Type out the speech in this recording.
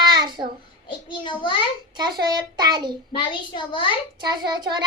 400. 21નો વર્ગ 641. 22નો વર્ગ 684.